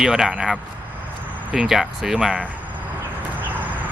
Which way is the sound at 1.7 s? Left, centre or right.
Centre.